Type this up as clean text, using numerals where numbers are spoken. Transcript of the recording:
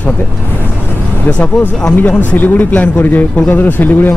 সাথে, যে সাপোজ আমি যখন শিলিগুড়ি প্ল্যান করি যে কলকাতা টু শিলিগুড়ি।